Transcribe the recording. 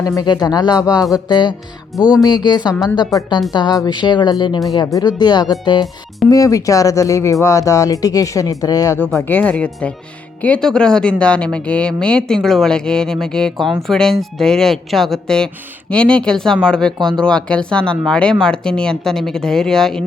ನಿಮಗೆ ಧನಲಾಭ ಆಗುತ್ತೆ. ಭೂಮಿಗೆ ಸಂಬಂಧಪಟ್ಟಂತಹ ವಿಷಯಗಳಲ್ಲಿ ನಿಮಗೆ ಅಭಿವೃದ್ಧಿ ಆಗುತ್ತೆ. ಭೂಮಿಯ ವಿಚಾರದಲ್ಲಿ ವಿವಾದ, ಲಿಟಿಗೇಷನ್ ಇದ್ದರೆ ಅದು ಬಗೆಹರಿಯುತ್ತೆ. ಕೇತು ಗ್ರಹದಿಂದ ನಿಮಗೆ ಮೇ ತಿಂಗಳ ಒಳಗೆ ನಿಮಗೆ ಕಾನ್ಫಿಡೆನ್ಸ್, ಧೈರ್ಯ ಹೆಚ್ಚಾಗುತ್ತೆ. ಏನೇ ಕೆಲಸ ಮಾಡಬೇಕು ಅಂದರೂ ಆ ಕೆಲಸ ನಾನು ಮಾಡೇ ಮಾಡ್ತೀನಿ ಅಂತ ನಿಮಗೆ ಧೈರ್ಯ.